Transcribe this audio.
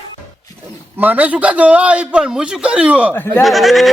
મને શું કા જોવા આવી? પણ હું શું કર્યું?